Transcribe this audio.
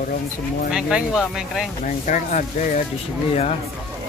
Borong semua ini. Mengkreng, Wak, mengkreng. Mengkreng ada ya di sini ya.